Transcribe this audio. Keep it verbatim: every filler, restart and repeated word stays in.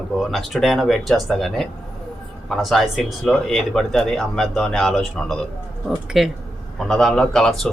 Next day అయినా wait చేస్తా కానీ మన సాయి సిల్క్స్లో ఏది పడితే అది అమ్మేద్దాం అనే ఆలోచన ఉండదు. ఓకే. ఉన్న దానిలో కలర్స్.